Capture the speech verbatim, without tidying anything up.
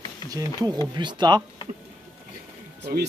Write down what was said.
Gentoo Robusta. Oui.